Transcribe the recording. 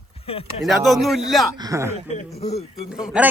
ഇതിനകത്തൊന്നുമില്ല. എടാ.